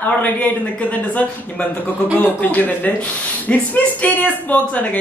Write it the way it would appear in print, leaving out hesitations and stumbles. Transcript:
അവിടെ റെഡി ആയിട്ട് നിൽക്കുന്നുണ്ട്. സോ എന്തൊക്കെ ഒപ്പിക്കുന്നുണ്ട്. It's mysterious box ആണ്.